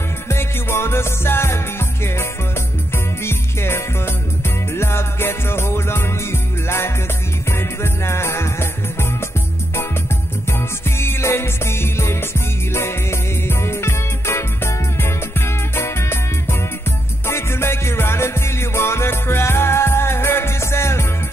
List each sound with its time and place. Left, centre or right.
0.3 s music: left
3.3 s music: left
7.5 s music: left
11.0 s music: left